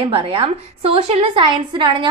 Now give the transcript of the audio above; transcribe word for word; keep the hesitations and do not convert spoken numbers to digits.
പറയാം. സോഷ്യലിനും സയൻസിനാണ് ഞാൻ.